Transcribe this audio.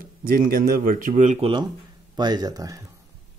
जिनके अंदर vertebral column पाया जाता है।